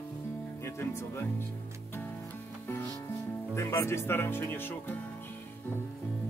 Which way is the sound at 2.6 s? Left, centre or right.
Left.